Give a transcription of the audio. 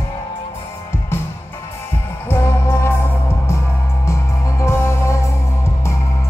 Me duele.